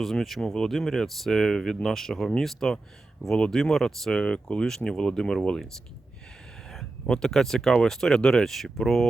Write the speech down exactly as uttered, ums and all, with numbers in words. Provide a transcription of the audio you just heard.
Розумію, чому Володимирія, це від нашого міста Володимира, це колишній Володимир Волинський. От така цікава історія. До речі, про